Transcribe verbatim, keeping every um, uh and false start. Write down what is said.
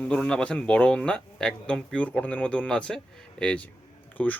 সুন্দর ওড়না পাচ্ছেন, বড় ওড়না, একদম পিওর কটনের মধ্যে ওড়না আছে। এই যে খুবই।